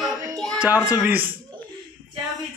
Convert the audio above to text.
420।